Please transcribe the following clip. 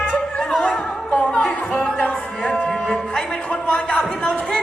โอ้ย ก่อนที่เธอจะเสียชีวิต ใครเป็นคนวางยาพิษเราชี้